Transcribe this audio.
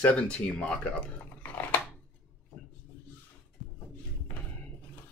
17 mock-up.